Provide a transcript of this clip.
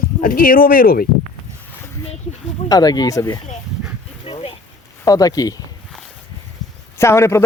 А такий грубий, грубий. А такий собі. Отакий. Цього не продає.